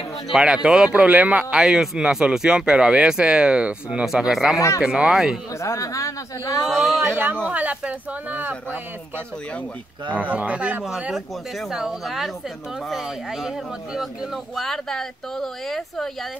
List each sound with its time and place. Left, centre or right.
0.3 s speech: centre
4.6 s speech: left
4.8 s speech: centre
5.6 s speech: left
6.6 s speech: centre
7.1 s speech: right
10.1 s speech: centre